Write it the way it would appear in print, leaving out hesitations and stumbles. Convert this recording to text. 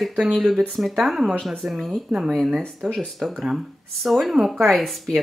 Кто не любит сметану, можно заменить на майонез, тоже 100 грамм. Соль, мука и специи.